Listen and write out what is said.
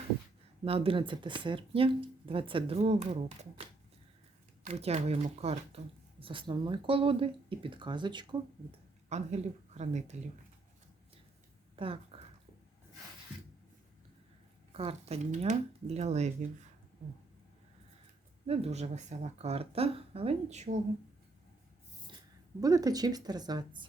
На 11 серпня 2022 року. Витягуємо карту з основної колоди і підказочку від ангелів-хранителів. Так, карта дня для левів. О, не дуже весела карта, але нічого. Будете чимсь терзатися.